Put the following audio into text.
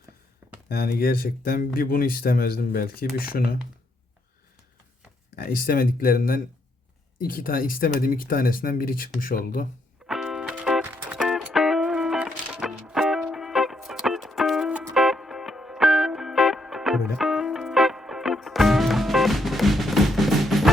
Yani gerçekten bir bunu istemezdim belki. Bir şunu. Yani istemediklerimden iki tane istemediğim iki tanesinden biri çıkmış oldu. Böyle.